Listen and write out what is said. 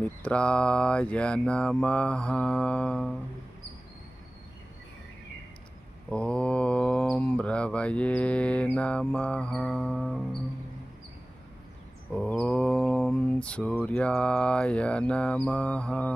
मित्राय नमः। ॐ रवये नमः। ॐ सूर्याय नमः।